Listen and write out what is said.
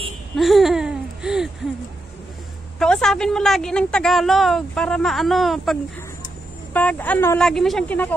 Kausapin mo lagi ng Tagalog para maano, pag ano, lagi mo siyang kinakausap.